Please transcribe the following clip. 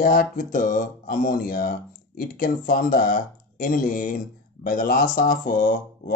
React with ammonia, it can form the aniline by the loss of